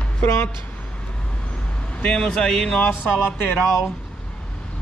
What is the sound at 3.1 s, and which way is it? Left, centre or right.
Music, left.